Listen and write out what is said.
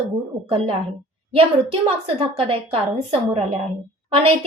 गूढ उकललं आहे. या मृत्यूमागचं धक्कादायक कारण समोर आले आहे. अनैतिक.